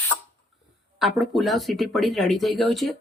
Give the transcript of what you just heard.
આપણો પુલાવ સીટી પડી રેડી થઈ ગયો છે.